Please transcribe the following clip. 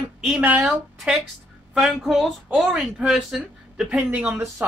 Email, text, phone calls, or in person, depending on the size.